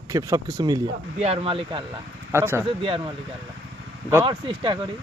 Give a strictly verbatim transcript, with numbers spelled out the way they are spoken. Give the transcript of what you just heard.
সবকিছু মিলিয়ে। দিয়ার মালিক আল্লাহ। আচ্ছা। সবকিছু দিয়ার মালিক আল্লাহ। গত- আমার চেষ্টা করি।